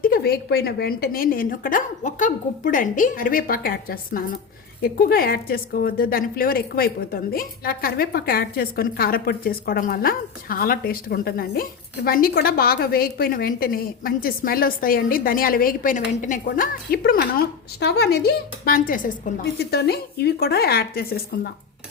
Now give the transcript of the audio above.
కొద్దిగా వేగిపోయిన వెంటనే నేను ఇక్కడ ఒక గుప్పుడండి కరివేపాకు యాడ్ చేస్తున్నాను. ఎక్కువగా యాడ్ చేసుకోవద్దు, దాని ఫ్లేవర్ ఎక్కువైపోతుంది. ఇలా కరివేపాకు యాడ్ చేసుకొని కారపొడి చేసుకోవడం వల్ల చాలా టేస్ట్గా ఉంటుందండి. ఇవన్నీ కూడా బాగా వేగిపోయిన వెంటనే మంచి స్మెల్ వస్తాయండి. ధనియాలు వేగిపోయిన వెంటనే కూడా ఇప్పుడు మనం స్టవ్ అనేది బంద్ చేసేసుకుందాం. మిర్చితోనే ఇవి కూడా యాడ్ చేసేసుకుందాం.